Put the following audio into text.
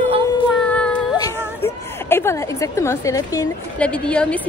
Au revoir. Et voilà, exactement, c'est la fin de la vidéo, mes.